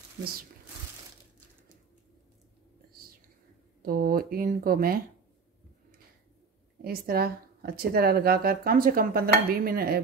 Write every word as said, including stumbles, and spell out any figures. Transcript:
तो इनको मैं इस तरह अच्छी तरह लगाकर कम से कम पंद्रह बीस मिनट।